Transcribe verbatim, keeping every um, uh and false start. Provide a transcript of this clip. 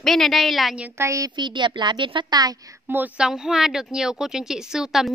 Bên này đây là những cây phi điệp lá biên phát tài, một dòng hoa được nhiều cô chú anh chị sưu tầm.